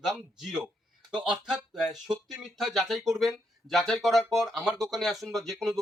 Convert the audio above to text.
দাম জিরো। তো অর্থাৎ সত্যি মিথ্যা যাচাই করবেন, যাচাই করার পর আমার দোকানে আসুন বা যে কোনো।